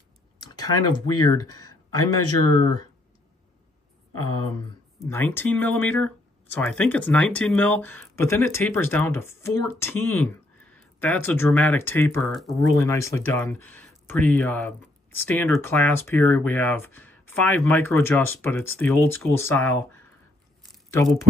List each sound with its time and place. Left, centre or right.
0.4 s a sound: centre
1.2 s speech: centre
4.9 s speech: centre
12.5 s speech: centre